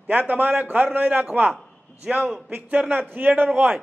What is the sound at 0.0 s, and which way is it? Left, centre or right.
Speech, right.